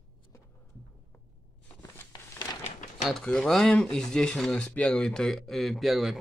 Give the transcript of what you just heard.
Открываем, и здесь у нас первая.